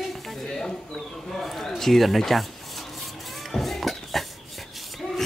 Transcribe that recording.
Chi tận nơi chăng.